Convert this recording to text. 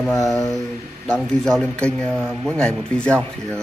Đăng video lên kênh mỗi ngày một video thì.